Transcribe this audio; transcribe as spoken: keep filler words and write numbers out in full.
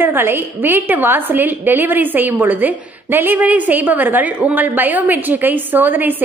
வீட்டு வாசலில் டெலிவரி செய்யும் பொழுது டெலிவரி செய்பவர்கள் உங்கள் பயோமெட்ரிக்கை சோதனை.